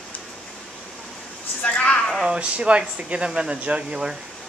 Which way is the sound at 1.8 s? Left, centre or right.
Left.